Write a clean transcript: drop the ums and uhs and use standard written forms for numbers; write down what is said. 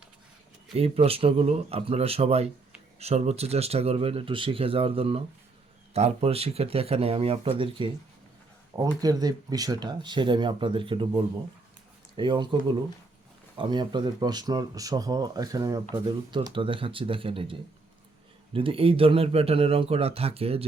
এই প্রশ্নগুলো আপনারা সবাই সর্বোচ্চ চেষ্টা করবেন একটু শিখে যাওয়ার জন্য। তারপরে শিক্ষার্থী, এখানে আমি আপনাদেরকে অঙ্কের যে বিষয়টা সেটা আমি আপনাদেরকে একটু বলবো। এই অঙ্কগুলো আমি আপনাদের প্রশ্ন সহ এখানে আমি আপনাদের উত্তরটা দেখাচ্ছি। দেখেন, এই যে যদি এই ধরনের প্যাটার্নের অঙ্কটা থাকে যে।